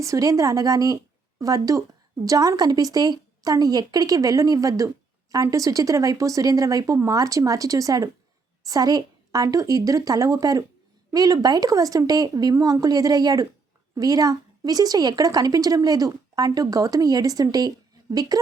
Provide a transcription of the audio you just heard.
సురేంద్ర అనగానే, వద్దు, జాన్ కనిపిస్తే తను ఎక్కడికి వెళ్ళనివ్వద్దు అంటూ సుచిత్ర వైపు సురేంద్ర వైపు మార్చి మార్చి చూశాడు. సరే అంటూ ఇద్దరు తల ఊపారు. వీళ్ళు బయటకు వస్తుంటే విమ్ము అంకుల్ ఎదురయ్యాడు. వీరా, విశిష్ట ఎక్కడ కనిపించడం లేదు అంటూ గౌతమి ఏడుస్తుంటే విక్రమ్.